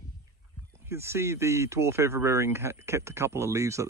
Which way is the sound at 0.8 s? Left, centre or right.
Centre.